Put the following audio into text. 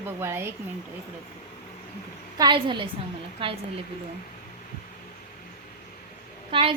बघ बाळा, एक मिनिट, इकडं इकडं. काय झालंय सांग मला, काय झालंय पिलू, काय?